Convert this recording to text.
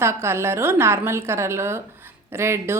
Colour, normal colour, red.